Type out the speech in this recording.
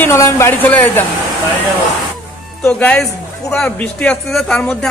নাহলে আমি বাড়ি চলে যেতাম। তো গাইস পুরা বৃষ্টি আসতেছে, তার মধ্যে।